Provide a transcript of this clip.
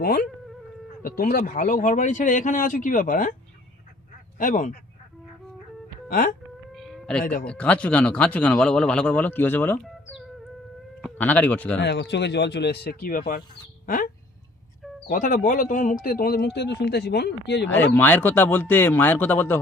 বোন, তা তোমরা ভালো ঘর বাড়ি ছেড়ে এখানে আছো কি ব্যাপার? হ্যাঁ এই বোন, হ্যাঁ আরে এই দেখো। কাঁদছো কেন, কাঁদছো কেন? বলো বলো, ভালো করে বলো, কি হয়েছে বলো, কান্নাকাটি করছো কেন? হ্যাঁ দেখো চোখে জল চলে এসছে, কি ব্যাপার? হ্যাঁ কথাটা বলো, তোমার মুখ থেকে, তোমাদের মুখ থেকে তো শুনতেছি। বোন কি হয়েছে বলো? আরে মায়ের কথা বলতে, মায়ের কথা বলতে।